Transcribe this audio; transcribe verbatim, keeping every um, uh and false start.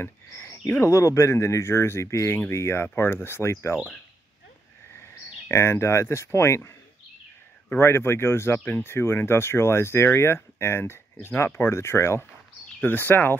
And even a little bit into New Jersey, being the uh, part of the Slate Belt. And uh, at this point, the right-of-way goes up into an industrialized area and is not part of the trail. To the south,